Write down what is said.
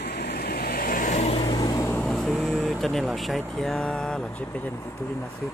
Xwb coj nej los saib thiab los ntsib peb cov niam txiv tub li no xwb.